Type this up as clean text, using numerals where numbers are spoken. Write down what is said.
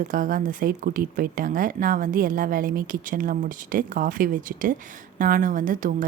அந்த சைட் கூட்டிகிட்டு போயிட்டாங்க. நான் வந்து எல்லா வேலையுமே கிச்சனில் முடிச்சுட்டு காஃபி வச்சுட்டு நானும் வந்து தூங்க.